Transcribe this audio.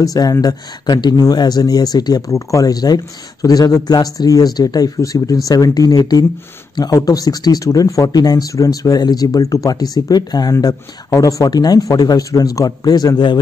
And continue as an AICTE approved college, right? So these are the last 3 years data. If you see between 17-18, out of 60 students, 49 students were eligible to participate, and out of 49, 45 students got placed, and the